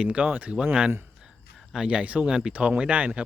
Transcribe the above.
ก็ถือว่างาน ใหญ่สู้งานปิดทองไม่ได้นะครับ